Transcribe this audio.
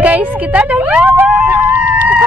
Guys, kita udah nyampe.